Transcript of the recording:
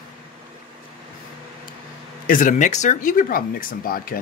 Is it a mixer? You could probably mix some vodka.